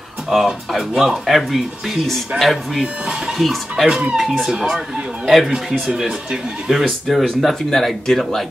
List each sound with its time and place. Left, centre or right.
0.3 s speech: centre
2.8 s speech: centre
3.3 s speech: centre
3.8 s speech: centre
7.1 s speech: centre